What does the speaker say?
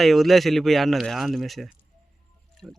వదిలేసి వెళ్ళిపోయి ఆడినది ఆంది మేసే.